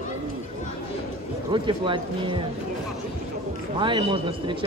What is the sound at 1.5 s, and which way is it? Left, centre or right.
Speech, centre.